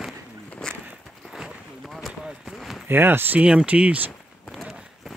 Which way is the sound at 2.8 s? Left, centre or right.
Right.